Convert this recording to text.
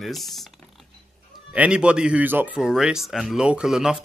Is anybody who's up for a race and local enough.